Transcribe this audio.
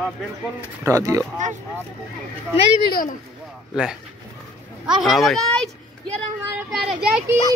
उठा दियो। मेरी वीडियो ना। ले। हाँ और हेलो भाई। गाइस, ये रहा हमारा प्यारा जैकी।